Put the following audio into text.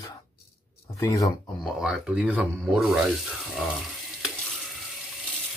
I think it's I believe it's a motorized.